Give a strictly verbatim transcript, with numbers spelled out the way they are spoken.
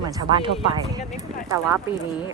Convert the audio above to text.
เหมือนชาวบ้านทั่วไป แต่ว่าปีนี้